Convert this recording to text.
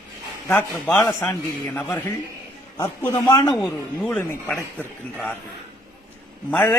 Doctor பாலசாண்டில்யன் அவர்கள் அற்புதமான ஒரு நூலினை படைத்திருக்கின்றார்கள். மழை.